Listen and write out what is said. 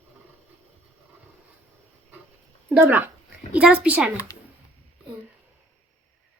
Dobra. I teraz piszemy.